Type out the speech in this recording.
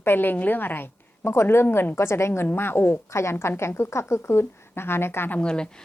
ไปเล็งเรื่องอะไร บางคนเรื่องเงินก็จะได้เงินมากโอ้ขยันขันแข็งคึกคักคึกคืนนะคะ ในการทำเงินเลย